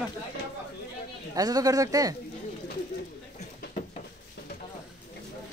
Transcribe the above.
ऐसे तो कर सकते हैं।